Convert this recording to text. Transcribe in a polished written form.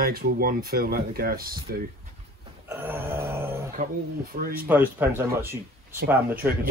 Mags will one fill out the gas do? A couple, three? I suppose depends how much you spam the trigger.